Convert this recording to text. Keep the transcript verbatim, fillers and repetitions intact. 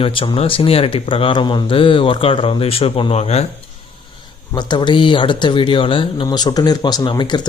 வச்சோம்னா சீனியாரிட்டி பிரகாரம் வந்து ஒர்க் ஆர்டரை வந்து இஷ்யூ பண்ணுவாங்க. மற்றபடி அடுத்த வீடியோவில் நம்ம சொட்டு நீர் பாசனம் அமைக்கிறதுக்கு.